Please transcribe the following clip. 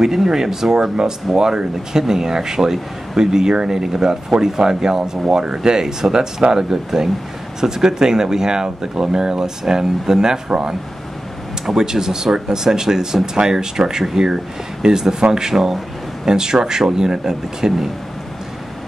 We didn't reabsorb most of the water in the kidney, actually. We'd be urinating about 45 gallons of water a day, so that's not a good thing. So it's a good thing that we have the glomerulus and the nephron, which is essentially this entire structure here is the functional and structural unit of the kidney.